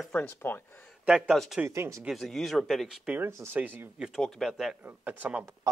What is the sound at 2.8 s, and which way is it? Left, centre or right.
Speech, centre.